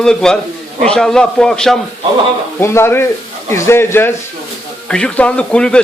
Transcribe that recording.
Var. İnşallah bu akşam bunları izleyeceğiz. Küçük Tanrı Kulübesi.